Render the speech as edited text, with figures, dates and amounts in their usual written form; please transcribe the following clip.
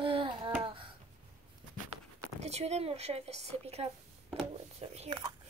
Ugh. The two of them will share this sippy cup. The lid's over here.